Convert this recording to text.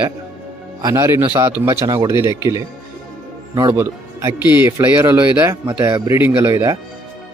ಅನಾರಿನೂ ಸಹ ತುಂಬ ಚೆನ್ನಾಗಿ ಹೊಡೆದಿದೆ ಅಕ್ಕಿಲಿ, ನೋಡ್ಬೋದು. ಅಕ್ಕಿ ಫ್ಲೈಯರಲ್ಲೂ ಇದೆ ಮತ್ತು ಬ್ರೀಡಿಂಗಲ್ಲೂ ಇದೆ.